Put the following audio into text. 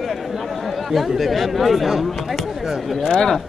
ఏడా?